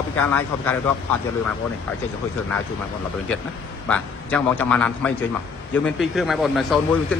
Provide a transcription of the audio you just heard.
ពីការ live ខុសពីការរៀបរាប់អត់យកលុយបងប្អូននេះហើយចេញទៅហុយធ្វើដំណើរជូនបងប្អូនដល់ទៅទៀតណាបាទអញ្ចឹងបងចង់បានឡានថ្មីអញ្ជើញមកយើងមានពីរគ្រឿងបងប្អូន01ទៀត។